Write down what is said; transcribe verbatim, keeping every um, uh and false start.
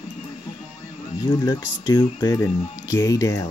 You look stupid and gay.